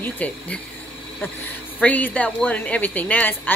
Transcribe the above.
You could freeze that water and everything. Now it's